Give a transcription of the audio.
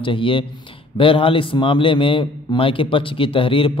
चाहिए। बहरहाल इस मामले में मायके पक्ष की तहरीर।